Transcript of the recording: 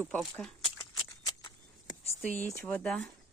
Павка. Стоїть вода.